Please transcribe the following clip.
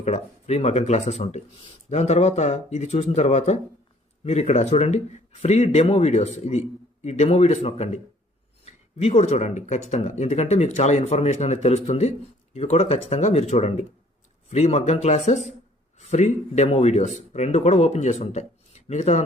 ఇక్కడ ఫ్రీ మగ్గం క్లాసెస్ ఉంటాయి. దాని తర్వాత ఇది చూసిన తర్వాత మీరు ఇక్కడ చూడండి, free demo videos. ఈ డెమో వీడియోస్ నొక్కండి. ఇవి కూడా చూడండి ఖచ్చితంగా, ఎందుకంటే మీకు చాలా ఇన్ఫర్మేషన్ అనేది తెలుస్తుంది. ఇవి కూడా ఖచ్చితంగా మీరు చూడండి. ఫ్రీ మగ్గం classes, free demo videos రెండు కూడా ఓపెన్ చేసి ఉంటాయి. మిగతా.